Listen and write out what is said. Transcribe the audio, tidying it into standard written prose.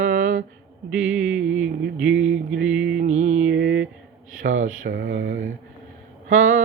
Diggory নিয়ে শাসায়।